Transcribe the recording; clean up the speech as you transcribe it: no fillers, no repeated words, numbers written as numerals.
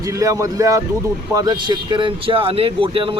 जिल्ह्यामधल्या दूध उत्पादक शेतकऱ्यांच्या अनेक गोट्यांमध्ये.